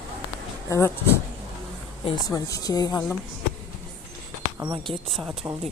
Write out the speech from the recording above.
Evet. LC Waikiki'ye geldim. Ama geç saat olduğu.